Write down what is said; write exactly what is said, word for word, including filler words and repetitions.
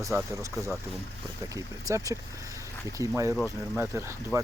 Розказати вам про такий прицепчик, який має розмір метр двадцять.